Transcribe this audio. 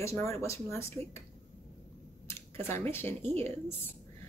You guys remember what it was from last week? Because our mission is